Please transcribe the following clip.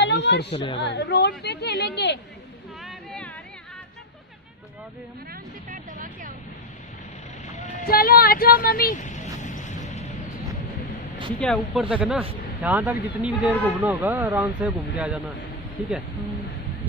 चलो वो रोड पे खेलेंगे। चलो आ जाओ मम्मी। ठीक है, ऊपर तक ना, यहाँ तक जितनी भी देर घूमना होगा आराम से घूम के आ जाना, ठीक है।